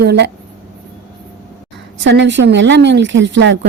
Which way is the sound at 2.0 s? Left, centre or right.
Right.